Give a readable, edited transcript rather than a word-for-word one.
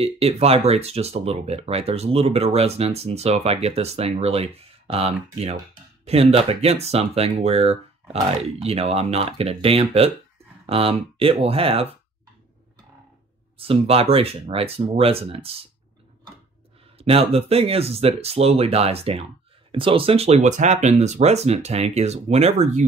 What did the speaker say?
It vibrates just a little bit, right? There's a little bit of resonance. And so if I get this thing really, you know, pinned up against something where, you know, I'm not going to damp it, it will have some vibration, right? Some resonance. Now, the thing is that it slowly dies down. And so essentially what's happening in this resonant tank is whenever you